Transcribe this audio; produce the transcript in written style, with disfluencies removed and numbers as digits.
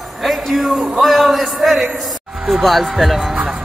Thank you, Royal Aesthetics. Two balls, dalawang laki.